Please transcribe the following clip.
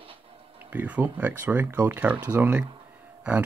Beautiful, X-ray, gold characters only. And